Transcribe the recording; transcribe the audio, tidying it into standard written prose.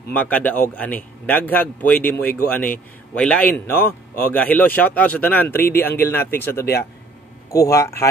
Makadaog ani. Daghag pwede mo igo ani. Way lain, no? Og hello, shout out sa tanan 3D Angle Natics sa to diha. Kuha.